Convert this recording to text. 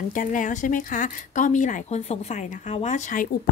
กันแล้วใช่ไหมคะ ก็มีหลายคนสงสัยนะคะว่าใช้อุป